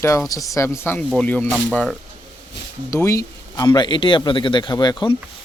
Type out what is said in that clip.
এটা হচ্ছে Samsung volume number 2। আমরা এটাই আপনাদেরকে দেখাবো এখন।